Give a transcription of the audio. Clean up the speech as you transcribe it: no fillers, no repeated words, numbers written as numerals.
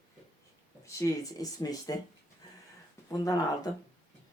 Şey ismi işte. Bundan aldım.